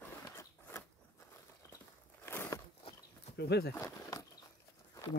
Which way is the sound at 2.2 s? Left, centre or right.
Left.